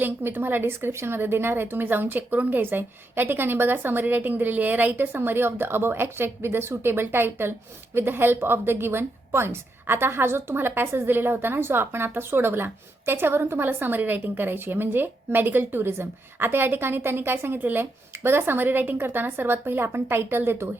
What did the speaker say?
Link मी तुम्हाला डिस्क्रिप्शनमध्ये देणार आहे, तुम्ही जाऊन चेक करून घ्यायचं आहे. या ठिकाणी बघा, समरी रायटिंग दिलेली आहे. Write a summary of the above extract with the suitable title with the help of the given points. आता हा जो तुम्हाला पॅसेज दिलेला होता ना, जो आपण आता सोडवला, त्याच्यावरून तुम्हाला समरी रायटिंग करायची आहे, म्हणजे मेडिकल टुरिझम. आता या ठिकाणी त्यांनी काय सांगितलेलं आहे बघा. समरी रायटिंग करताना सर्वात पहिले आपण टायटल देतो.